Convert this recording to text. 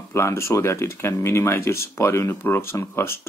plant so that it can minimize its per unit production cost.